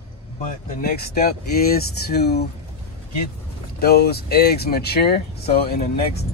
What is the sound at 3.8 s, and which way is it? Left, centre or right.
Speech, left.